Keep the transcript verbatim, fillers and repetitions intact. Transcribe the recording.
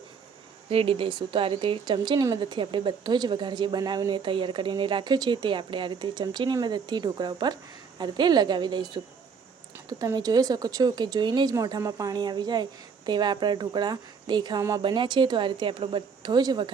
Ready દઈશું. તો આ રીતે ચમચીની મદદથી આપણે બધો જ વઘાર જે બનાવીને તૈયાર કરીને રાખ્યો છે તે આપણે આ રીતે ચમચીની મદદથી ઢોકળા ઉપર આ રીતે લગાવી દઈશું. તો તમે જોઈ શકો છો કે જોઈને જ મોઢામાં પાણી આવી જાય તેવા આપણા ઢોકળા દેખાવામાં બન્યા છે. તો આ રીતે આપણો બધો જ વઘાર.